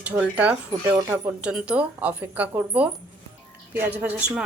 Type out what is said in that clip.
ঝোলটা ফুটে ওঠা পর্যন্ত অপেক্ষা করব। পেঁয়াজ ভাজার সময়।